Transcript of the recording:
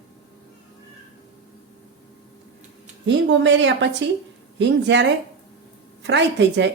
હિંગ ઉમેર્યા પછી હિંગ જ્યારે ફ્રાય થઈ જાય.